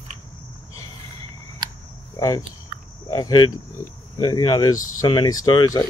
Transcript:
I've heard, you know, there's so many stories.